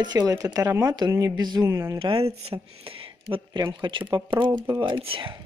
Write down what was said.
Хотела этот аромат, он мне безумно нравится. Вот прям хочу попробовать.